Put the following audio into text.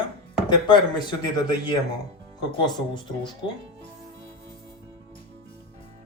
Тепер ми сюди додаємо кокосову стружку.